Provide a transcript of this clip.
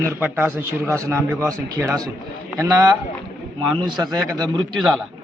पट्टा असेल, शिरूर असेल, आंबेगाव असेल, खेड असून यांना माणूसाचा एखादा मृत्यू झाला.